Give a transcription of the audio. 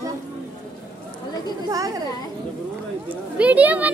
Video.